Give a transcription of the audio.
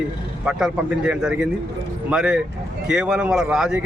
పట్టాలు పంపిణీ చేయడం జరిగింది. మరి కేవలం వాళ్ళ రాజకీయ